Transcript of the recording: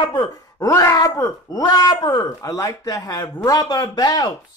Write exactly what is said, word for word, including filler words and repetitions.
Rubber, rubber, rubber. I like to have rubber belts.